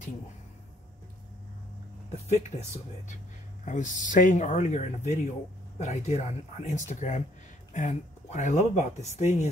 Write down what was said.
The thickness of it. I was saying earlier in a video that I did on Instagram, and what I love about this thing is